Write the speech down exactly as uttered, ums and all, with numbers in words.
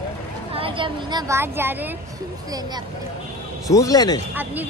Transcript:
आज अमीनाबाद जा रहे हैं शूज लेने अपने। शूज लेने? अपनी।